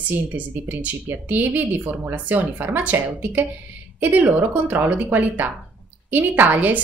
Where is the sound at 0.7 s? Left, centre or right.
Right.